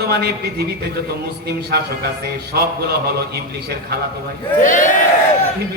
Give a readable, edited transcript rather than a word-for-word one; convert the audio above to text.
বর্তমানে পৃথিবীতে যত মুসলিম শাসক আছে সবগুলো হলো ইবলিশের খালাতো ভাই।